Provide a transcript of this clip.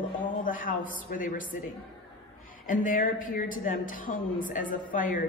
All the house where they were sitting. And there appeared to them tongues as of fire